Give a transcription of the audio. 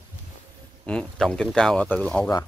Ừ, trồng trên cao là tự lộ ra.